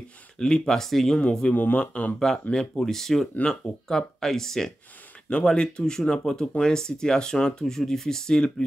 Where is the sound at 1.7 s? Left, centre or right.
Left.